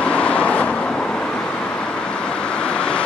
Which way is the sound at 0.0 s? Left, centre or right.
Left.